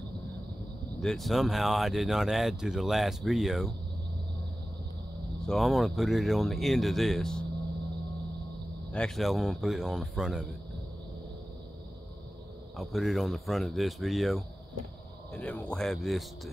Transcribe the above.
That somehow I did not add to the last video. So I'm going to put it on the end of this. Actually, I want to put it on the front of it. I'll put it on the front of this video, and then we'll have this to